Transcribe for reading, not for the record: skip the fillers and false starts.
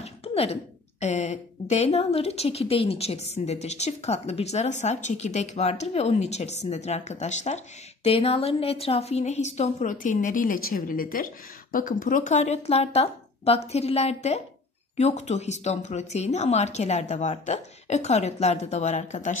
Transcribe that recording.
Bunların DNA'ları çekirdeğin içerisindedir. Çift katlı bir zara sahip çekirdek vardır ve onun içerisindedir arkadaşlar. DNA'ların etrafı yine histon proteinleriyle çevrilidir. Bakın prokaryotlardan bakterilerde yoktu histon proteini ama arkelerde vardı. Ökaryotlarda da var arkadaşlar.